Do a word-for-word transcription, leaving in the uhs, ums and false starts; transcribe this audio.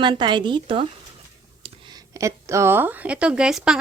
Naman tayo dito. Ito, ito guys, pang